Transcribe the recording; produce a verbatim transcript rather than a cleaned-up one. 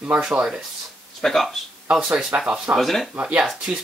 Martial artists. Spec Ops. Oh, sorry, Spec Ops. Not, Wasn't it? Yes, two.